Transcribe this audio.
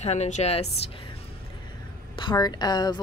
Kind of just part of